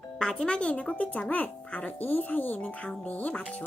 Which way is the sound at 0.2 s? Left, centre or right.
Centre.